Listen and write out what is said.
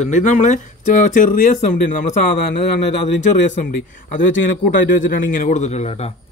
ഇത് നമ്മൾ ചെറിയ SMD ഉണ്ട്, നമ്മൾ സാധാരണ കാണുന്ന അതിലും ചെറിയ SMD അത് വെച്ച് ഇങ്ങനെ കൂട്ടായിട്ട് വെച്ചിട്ടാണ് ഇങ്ങനെ കൊടുത്തിട്ടുള്ളത് കേട്ടോ.